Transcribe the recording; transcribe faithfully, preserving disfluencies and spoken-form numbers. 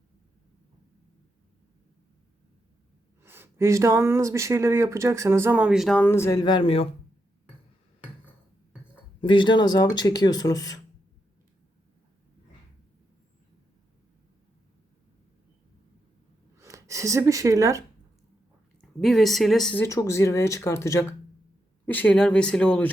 Vicdanınız bir şeyleri yapacaksınız ama vicdanınız el vermiyor. Vicdan azabı çekiyorsunuz. Sizi bir şeyler, bir vesile sizi çok zirveye çıkartacak. Bir şeyler vesile olacak.